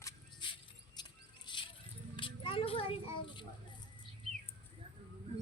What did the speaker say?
ನನಗೊಂದು.